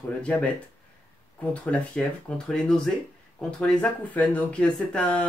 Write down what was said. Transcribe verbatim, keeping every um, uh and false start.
Le diabète, contre la fièvre, contre les nausées, contre les acouphènes. Donc c'est un